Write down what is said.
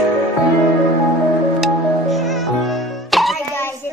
Hi guys.